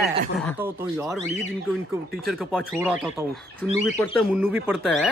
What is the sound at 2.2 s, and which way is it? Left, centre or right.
Speech, centre.